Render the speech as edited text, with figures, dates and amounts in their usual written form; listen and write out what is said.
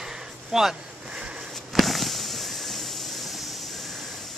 1.